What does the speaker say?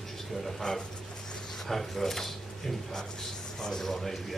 Which is going to have adverse impacts either on